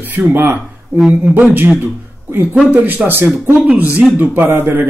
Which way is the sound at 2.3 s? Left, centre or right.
Right.